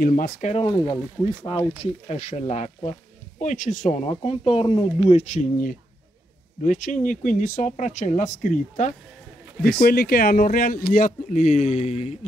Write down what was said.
Il mascherone dalle cui fauci esce l'acqua. Poi ci sono a contorno due cigni. Due cigni, quindi sopra c'è la scritta di quelli che hanno gli